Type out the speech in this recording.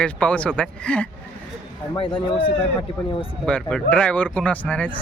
पाऊस होत आहे. मैदान व्यवस्थित आहे, फाटी पण व्यवस्थित आहे. बरं बरं ड्रायव्हर कोण असणार आहे?